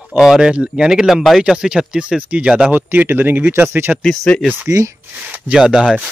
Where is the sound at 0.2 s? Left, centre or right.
Centre.